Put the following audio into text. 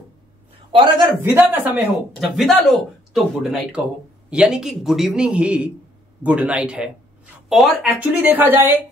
और अगर विदा का समय हो, जब विदा लो तो गुड नाइट कहो, यानी कि good evening he good night है। और एक्चुअली देखा जाए।